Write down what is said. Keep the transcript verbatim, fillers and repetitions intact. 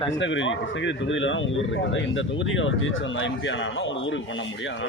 கிருஷ்ணகிரி கிருஷ்ணகிரி தொகுதியில் தான் உங்கள் ஊர் இருக்குது. இந்த தொகுதிக்கு அவர் ஜெயிச்சு வந்தா, எம்பி ஆனார்னா உங்கள் ஊருக்கு பண்ண முடியும். அதனால்.